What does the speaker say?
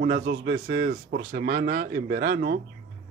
Unas dos veces por semana en verano.